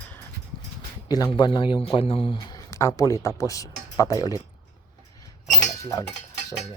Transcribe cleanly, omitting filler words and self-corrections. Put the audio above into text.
Ilang buwan lang yung kwan ng apple eh, tapos patay ulit. Wala sila ulit. So, yan.